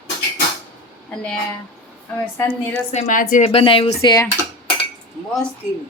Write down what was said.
અને હવે સાંજની રસોઈમાં આજે બનાવ્યું છે મસ્તી.